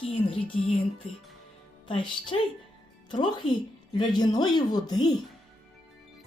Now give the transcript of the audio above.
Інгредієнти. Та ще й трохи льодяної води.